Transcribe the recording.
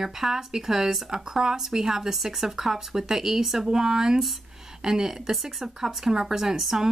Your past, because across we have the Six of Cups with the Ace of Wands, and the Six of Cups can represent.